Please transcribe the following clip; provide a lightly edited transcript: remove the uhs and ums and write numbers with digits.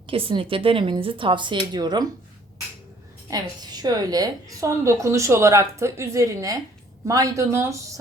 Kesinlikle denemenizi tavsiye ediyorum. Evet, şöyle son dokunuş olarak da üzerine maydanoz,